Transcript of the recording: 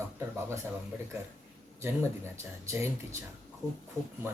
Doctor Babasaheb Ambedkar जन्मदिनाच्या, जयंतीच्या खूप खूप.